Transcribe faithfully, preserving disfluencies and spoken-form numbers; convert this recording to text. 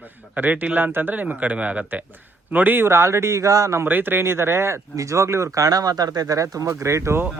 Rate ಇಲ್ಲ ಅಂತಂದ್ರೆ ನಿಮ್ಗೆ ಕಡಿಮೆ ಆಗತ್ತೆ. ನೋಡಿ, ಇವ್ರು ಆಲ್ರೆಡಿ ಈಗ ನಮ್ಮ ರೈತರು ಏನಿದ್ದಾರೆ, ನಿಜವಾಗ್ಲೂ ಇವ್ರು ಕನ್ನಡ ಮಾತಾಡ್ತಾ ಇದ್ದಾರೆ, ತುಂಬಾ ಗ್ರೇಟು.